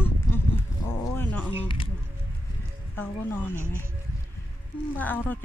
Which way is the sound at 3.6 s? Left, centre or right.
Centre.